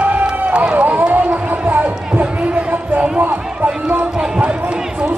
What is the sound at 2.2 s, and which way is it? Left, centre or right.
Basketball bounce, right.